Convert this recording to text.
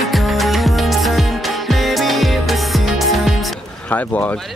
Hi vlog.